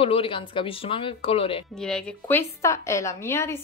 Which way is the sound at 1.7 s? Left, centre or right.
Centre.